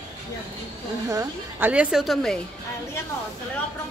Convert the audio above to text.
Uhum. Ali é seu também? Ali é nosso, ali é uma.